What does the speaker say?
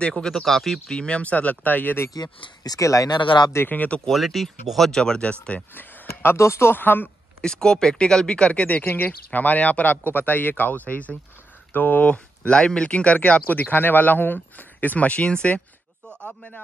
देखोगे तो काफ़ी प्रीमियम सा लगता है। ये देखिए इसके लाइनर अगर आप देखेंगे तो क्वालिटी बहुत ज़बरदस्त है। अब दोस्तों हम इसको प्रैक्टिकल भी करके देखेंगे। हमारे यहाँ पर आपको पता ही है काऊ सही सही, तो लाइव मिल्किंग करके आपको दिखाने वाला हूँ इस मशीन से। दोस्तों अब मैंने।